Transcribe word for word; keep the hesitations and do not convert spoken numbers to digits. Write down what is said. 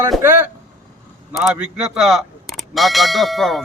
అంటే నా విఘ్నత నాకు అడ్డొస్తా ఉంది.